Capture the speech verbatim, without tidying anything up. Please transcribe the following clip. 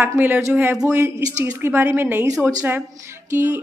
Blackmailer जो है वो इस चीज़ के बारे में नहीं सोच रहा है कि।